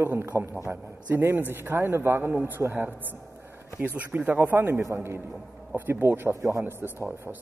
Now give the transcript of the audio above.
Kommt noch einmal. Sie nehmen sich keine Warnung zu Herzen. Jesus spielt darauf an im Evangelium, auf die Botschaft Johannes des Täufers.